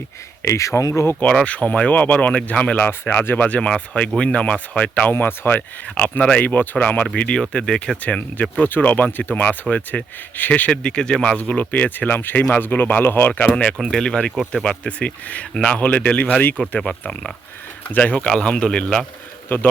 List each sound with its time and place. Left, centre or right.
0.4 s speech: left
1.5 s speech: left
2.8 s speech: left
5.1 s speech: left
5.9 s a man's voice: left
8.0 s speech: left
13.8 s a man's voice: centre; by 18.3 s left
18.3 s a man's voice: centre
19.5 s speech: left